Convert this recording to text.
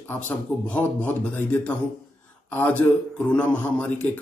आप सबको बहुत बहुत बधाई देता हूं। आज कोरोना महामारी के